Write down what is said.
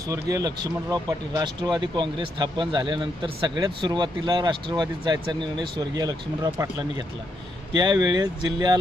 स्वर्गीय लक्ष्मणराव पाटील राष्ट्रवादी काँग्रेस स्थापन झाल्यानंतर सगळ्यात सुरुवातीला राष्ट्रवादीत जायचा निर्णय स्वर्गीय लक्ष्मणराव पाटलांनी घेतला. त्यावेळेस जिल्ह्याला.